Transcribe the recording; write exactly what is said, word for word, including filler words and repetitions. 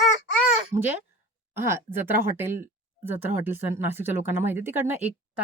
म्हणजे हां, जत्रा हॉटेल जत्रा हॉटेल नाशिकच्या लोकांना माहिती आहे. तिकडनं एक.